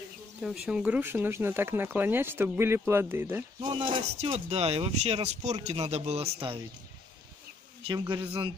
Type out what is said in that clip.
В общем, грушу нужно так наклонять, чтобы были плоды, да? Ну, она растет, да, и вообще распорки надо было ставить. Чем